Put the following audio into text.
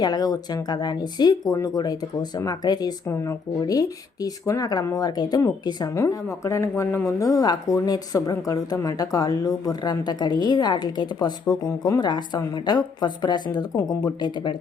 ఎలాగో వచ్చాం కదా అనేసి కోడిని కూడా అయితే కోసాము. అక్కడే తీసుకున్నాం కోడి తీసుకుని అక్కడ అమ్మవారికి అయితే మొక్కేసాము. మొక్కడానికి ఉన్న ముందు ఆ కోడిని అయితే శుభ్రం కడుగుతామంట. కాళ్ళు బుర్ర అంతా కడిగి వాటికైతే పసుపు కుంకుమ రాస్తాం అనమాట. పసుపు రాసిన తర్వాత కుంకుమ బొట్టు అయితే పెడతాం.